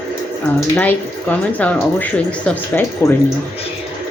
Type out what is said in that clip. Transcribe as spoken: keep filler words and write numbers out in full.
Like, comments আর অবশ্যই subscribe করে নিও।